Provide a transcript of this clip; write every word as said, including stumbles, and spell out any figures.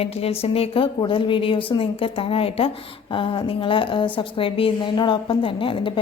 മെറ്റീരിയൽസിന്റെയൊക്കെ കൂടുതൽ വീഡിയോസ് നിങ്ങൾക്ക് എത്താനായിട്ട് നിങ്ങൾ സബ്സ്ക്രൈബ് ചെയ്യുന്നതിനോടൊപ്പം തന്നെ അതിന്റെ.